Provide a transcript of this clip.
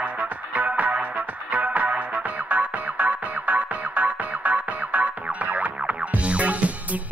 (no speech)